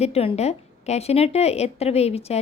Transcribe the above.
ഇതിട്ടുണ്ട്. Cashew nut എത്ര വേവിച്ചാലും.